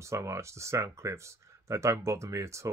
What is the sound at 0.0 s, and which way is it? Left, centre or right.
Speech, right.